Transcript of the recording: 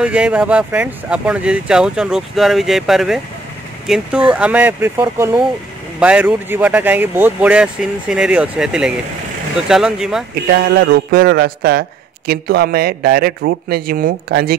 ଯାଇ ହେବା ଫ୍ରେଣ୍ଡସ୍, ଆପଣ ଯଦି ଚାହୁଁଛନ୍ ରୋପ୍ସ ଦ୍ୱାରା ବି ଯାଇପାରିବେ, କିନ୍ତୁ ଆମେ ପ୍ରିଫର କଲୁ ବାଇ ରୁଟ୍ ଯିବାଟା, କାହିଁକି ବହୁତ ବଢ଼ିଆ ସିନେରୀ ଅଛି, ହେଥିଲାଗି। ତ ଚାଲନ୍ ଯିମା। ଇଟା ହେଲା ରୋପୱେର ରାସ୍ତା, କିନ୍ତୁ ଆମେ ଡାଇରେକ୍ଟ ରୁଟ୍ ନେ ଯିମୁ, କାଁଜେ।